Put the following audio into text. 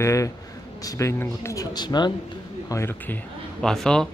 집에 있는 것도 좋지만 이렇게 와서.